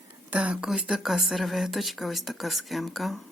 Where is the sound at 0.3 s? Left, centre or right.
Centre.